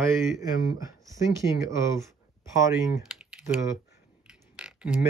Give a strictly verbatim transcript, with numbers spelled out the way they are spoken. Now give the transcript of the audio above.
I am thinking of potting the